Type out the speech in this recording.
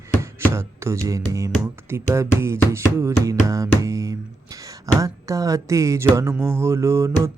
সত্য জেনে মুক্তি পাবি যিশুরি নামে। আত্মাতে জন্ম হলো।